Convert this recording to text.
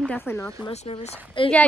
I'm definitely not the most nervous. Yeah,